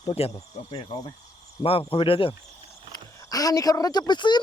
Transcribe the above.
ตัวแกบบ่ เอาไปให้เขาไหม มาคอยไปเดินเดี๋ยว นี่ครับเราจะไปซื้อ